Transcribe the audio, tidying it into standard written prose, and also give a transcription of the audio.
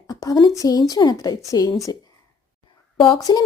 അപ്പോൾ അവന് change വേണത്ര, change. ബോക്സിന്.